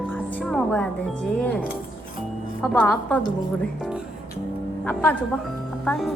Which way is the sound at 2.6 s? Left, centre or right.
Centre.